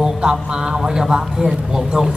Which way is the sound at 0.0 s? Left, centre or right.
Right.